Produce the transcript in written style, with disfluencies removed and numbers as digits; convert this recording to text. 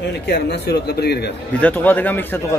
12,5dan so'rablar bir yerga. Bitta tug'adiganmi, ikkita tug'adigan?